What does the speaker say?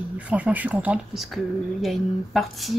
Franchement, je suis contente parce qu'il y a une partie